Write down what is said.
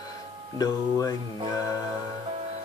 Đâu anh à.